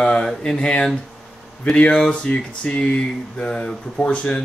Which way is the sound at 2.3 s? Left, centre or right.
Left.